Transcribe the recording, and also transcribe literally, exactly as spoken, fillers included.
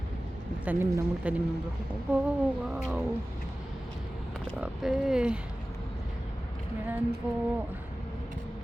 Magtanim na magtanim ng bulaklak. Oh, wow. Grabe. Yan po.